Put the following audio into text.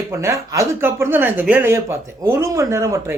பண்ணேன். அதுக்கப்புறம் தான் நான் இந்த வேலையே பார்த்தேன். 1 மணி நேரமாக ட்ரை.